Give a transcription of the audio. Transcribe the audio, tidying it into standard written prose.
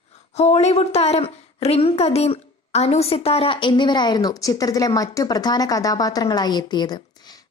Hollywood താരം റിം കദീം, അനു സിത്താര എന്നിവരായിരുന്നു ചിത്രത്തിലെ മറ്റു പ്രധാന കഥാപാത്രങ്ങളായി എത്തിയത്.